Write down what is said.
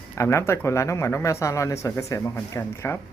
อาบน้ำตัดขนร้านน้องหมาน้องแมวซาลอนในสวนเกษตรมอขอนแก่นครับ